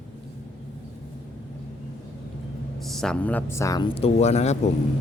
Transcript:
สำหรับ 3 ตัวนะครับผม